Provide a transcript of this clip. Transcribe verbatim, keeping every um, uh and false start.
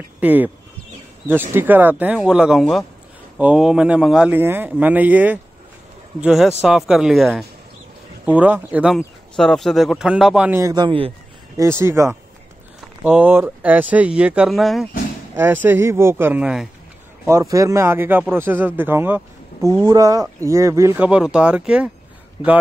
Tape जो sticker आते हैं वो लगाऊंगा, और वो मैंने मंगा लिए हैं। मैंने ये जो है साफ़ कर लिया है पूरा एकदम सरफ से, देखो ठंडा पानी एकदम ये एसी का। और ऐसे ये करना है, ऐसे ही वो करना है। और फिर मैं आगे का प्रोसेस दिखाऊंगा। पूरा ये व्हील कवर उतार के। गाड़ी।